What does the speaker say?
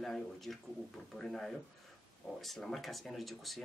Oo jirka uu burburinayo oo isla markaas energy ku.